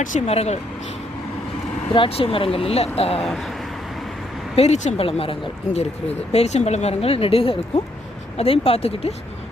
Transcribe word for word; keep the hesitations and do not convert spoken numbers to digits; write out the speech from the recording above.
திராட்சை மரங்கள், திராட்சை மரங்கள் இல்லை, பேரிச்சம்பழ மரங்கள் இங்கே இருக்கிறது. பேரிச்சம்பழ மரங்கள் நெடுக இருக்கும். அதையும் பார்த்துக்கிட்டு.